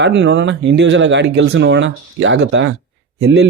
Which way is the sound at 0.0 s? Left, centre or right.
Right.